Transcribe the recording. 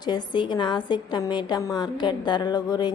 వచ్చేసి నాసిక్ టమాటా మార్కెట్ ధరల గురించి.